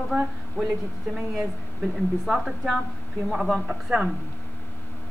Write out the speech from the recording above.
والتي تتميز بالانبساط التام في معظم أقسامه.